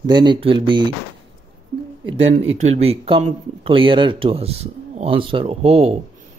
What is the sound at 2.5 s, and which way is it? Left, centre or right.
Speech, right.